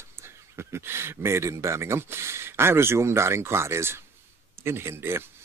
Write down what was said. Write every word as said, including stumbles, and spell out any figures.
Made in Birmingham, I resumed our inquiries in Hindi.